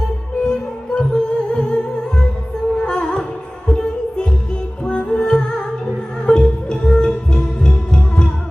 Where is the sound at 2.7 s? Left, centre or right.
Centre.